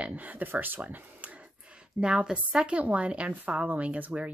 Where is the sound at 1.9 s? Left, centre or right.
Centre.